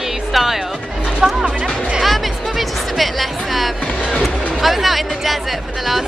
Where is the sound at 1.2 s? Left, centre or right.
Centre.